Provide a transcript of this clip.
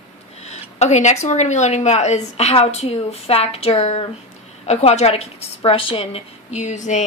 Okay, next one we're going to be learning about is how to factor a quadratic expression using